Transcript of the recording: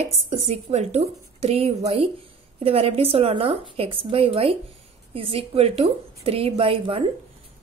X is equal to 3y. இது வேற எப்படி சொல்லலாம்னா x by y is equal to 3 by 1.